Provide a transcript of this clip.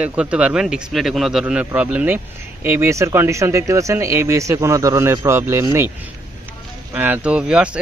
করতে পারবেন। ডিসপ্লেতে কোনো ধরনের প্রবলেম নেই। এবিএস এর কন্ডিশন দেখতে পাচ্ছেন, এবিএস এ কোনো ধরনের প্রবলেম নেই। তো ভিউয়ার্স,